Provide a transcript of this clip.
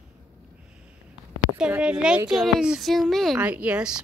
Did I like it and zoom in? Yes.